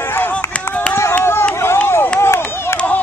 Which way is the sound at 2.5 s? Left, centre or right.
Left.